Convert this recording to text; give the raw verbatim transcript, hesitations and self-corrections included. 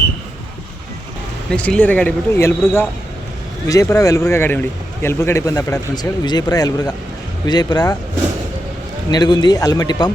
Next ಇಲ್ಲಿರೋ ಗಾಡಿ ಬಿಟ್ಟು ಯಲಬುರ್ಗಾ ವಿಜಯಪುರ ಯಲಬುರ್ಗಾ ಗಾಡಿ ನೋಡಿ. ಯಲಬುರ್ಗಾ ಡಿಪೋ ಅಂತ ಫ್ರೆಂಡ್ಸ್. ವಿಜಯಪುರ ಯಲಬುರ್ಗಾ, ವಿಜಯಪುರ ನಿಡಗುಂದಿ, ಆಲಮಟ್ಟಿ ಪಂಪ್.